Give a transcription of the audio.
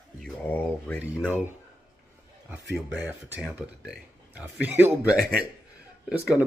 You already know. I feel bad for Tampa today. I feel bad. It's going to